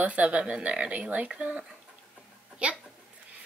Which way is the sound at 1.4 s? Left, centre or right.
Right.